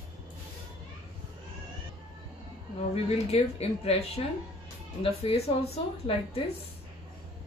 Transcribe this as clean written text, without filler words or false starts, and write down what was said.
Now we will give impression in the face also like this.